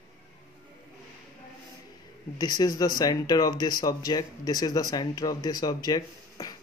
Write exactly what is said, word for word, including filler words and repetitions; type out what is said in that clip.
This is the center of this object, this is the center of this object.